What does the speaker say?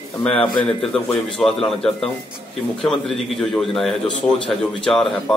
मैं अपने नेतृत्व को ये विश्वास दिलाना चाहता हूं कि मुख्यमंत्री जी की जो योजनाएं हैं, जो सोच है, जो विचार है।